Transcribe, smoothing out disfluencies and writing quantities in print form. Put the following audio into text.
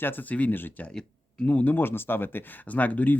це цивільне життя. І, ну, не можна ставити знак дорівнює.